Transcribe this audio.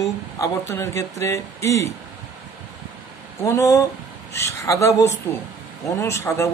আবর্তনের ক্ষেত্রে ই। কোনো সাদা বস্তু।